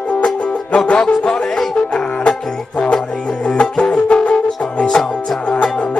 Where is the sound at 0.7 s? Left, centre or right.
Left.